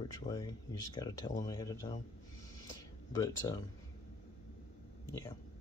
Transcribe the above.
Which way. You just got to tell them ahead of time. But yeah.